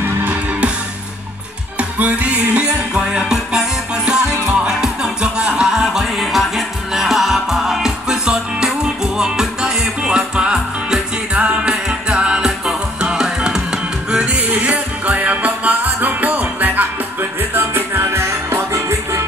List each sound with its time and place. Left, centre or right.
1.8 s music: right
2.6 s music: centre
14.5 s music: right
18.7 s music: right